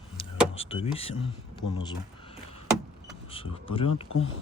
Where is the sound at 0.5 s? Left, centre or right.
Centre.